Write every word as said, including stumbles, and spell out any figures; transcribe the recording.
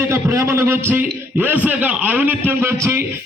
యొక్క ప్రేమను గురించి, యేసు యొక్క ఔన్నత్యం గురించి.